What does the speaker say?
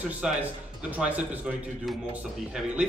Exercise, the tricep is going to do most of the heavy lifting.